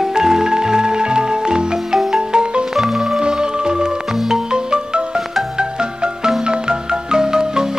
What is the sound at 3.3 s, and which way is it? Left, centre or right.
Music, right.